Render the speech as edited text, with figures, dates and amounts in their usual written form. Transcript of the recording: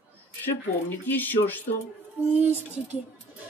Шиповник. Еще что? Листики.